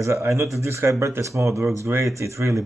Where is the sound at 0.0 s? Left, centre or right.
Right.